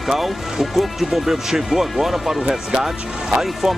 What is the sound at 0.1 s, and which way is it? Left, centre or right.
Speech, centre.